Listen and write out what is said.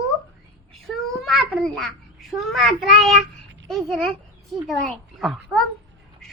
Shoe മാത്രല്ല, shoe മാത്രമായ teacher ചീത്ത പറയും. അപ്പം.